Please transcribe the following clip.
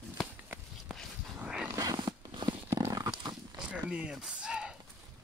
Конец.